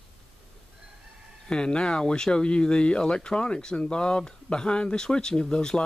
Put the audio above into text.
And now we show you the electronics involved behind the switching of those lights.